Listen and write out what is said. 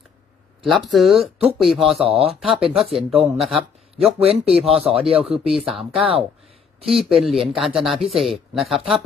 รับซื้อทุกปีพศถ้าเป็นพระเศียรตรงนะครับ ยกเว้นปีพศเดียวคือปี 39 ที่เป็นเหรียญกาญจนาภิเษกนะครับถ้า